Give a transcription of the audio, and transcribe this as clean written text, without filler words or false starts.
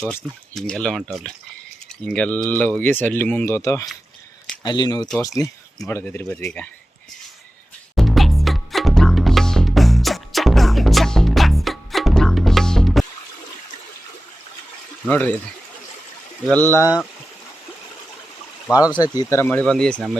ತೋರಿಸ್ತೀನಿ. ಹಿಂಗೆಲ್ಲ ಹೊಂಟವಲ್ರಿ, ಹಿಂಗೆಲ್ಲ ಹೋಗಿ ಅಲ್ಲಿ ಮುಂದೆ ಹೋತಾವ. ಅಲ್ಲಿ ನೀವು ತೋರಿಸ್ತೀನಿ, ನೋಡೋದಿದ್ರಿ ಬರ್ರಿ ಈಗ. ನೋಡ್ರಿ ಇದು ಇವೆಲ್ಲ ಭಾಳ ವರ್ಷ ಆಯ್ತು ಈ ಥರ ಮಳೆ ಬಂದು ನಮ್ಮ.